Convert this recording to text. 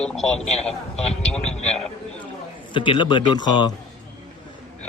นคอเนี่ยนะครับประมาณนิ้วหนึ่งเลยครับ สะเก็ดระเบิดโดนคอ